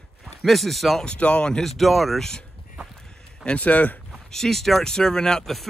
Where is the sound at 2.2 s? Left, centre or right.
Centre.